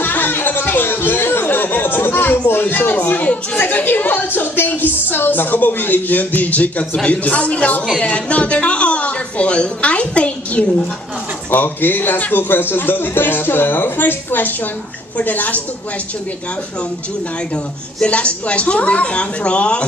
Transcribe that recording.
Hindi naman pwede. Sagot niyo yung mall show, ah. Sagot yung mall show. Thank you so, so Naku, bawiin niyo yung DJ Catherine. Diyos Oh, we love them. No, they're really wonderful. I thank you. Okay, last two questions daw, Tita Question. Ethel. First question, for the last two questions will come from Junardo. The last question will come from